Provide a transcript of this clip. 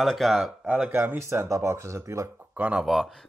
Älkää missään tapauksessa tilatko kanavaa.